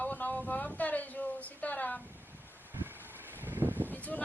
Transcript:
આવો નવો ભાવ આપતા રહેજો. સીતારામ. બીજું.